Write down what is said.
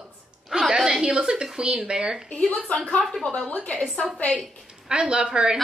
He doesn't. He looks like the queen there. He looks uncomfortable though. Look at it. It's so fake. I love her. And